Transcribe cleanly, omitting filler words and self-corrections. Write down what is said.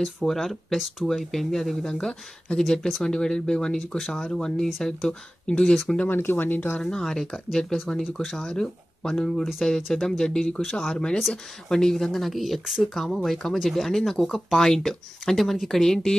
4r plus 2 అయిపోయింది. అదేవిధంగా నాకు z plus 1 divided by 1 is equals r, 1 ఈ సైడ్తో ఇంటూ చేసుకుంటే మనకి 1 ఇంటూ are అన్న ఆర్ ఏక z plus 1 is equals r, 1 కూడా సైడ్ వచ్చేద్దాం, z is equals r minus 1. ఈ విధంగా నాకు x comma y comma z అనేది నాకు ఒక పాయింట్. అంటే మనకి ఇక్కడ ఏంటి?